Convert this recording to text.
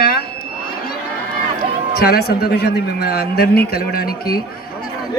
చాలా సంతోషంగా ఉంది మిమ్మల్ని అందరినీ కలవడానికి.